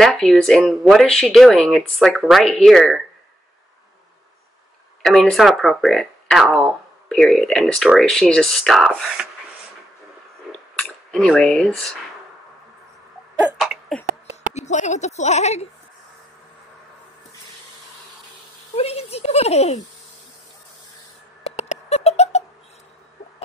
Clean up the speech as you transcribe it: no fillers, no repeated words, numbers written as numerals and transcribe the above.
Nephews, and what is she doing? It's like right here. I mean, it's not appropriate at all, period. End of story. She needs to stop. Anyways. You playing with the flag? What are you doing?